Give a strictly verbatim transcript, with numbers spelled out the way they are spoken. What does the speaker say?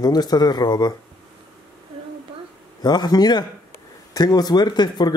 ¿Dónde está la ropa? Ropa. Ah, mira. Tengo suerte porque